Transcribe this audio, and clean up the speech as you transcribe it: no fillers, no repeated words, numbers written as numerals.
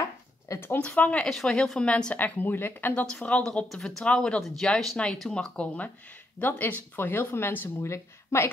Het ontvangen is voor heel veel mensen echt moeilijk. En dat vooral erop te vertrouwen dat het juist naar je toe mag komen. Dat is voor heel veel mensen moeilijk. Maar ik